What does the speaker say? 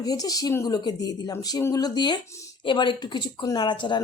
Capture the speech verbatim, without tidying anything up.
ভেজে শিমগুলোকে দিয়ে দিলাম। শিমগুলো দিয়ে এবার একটু কিছুক্ষণ নাড়াচাড়া।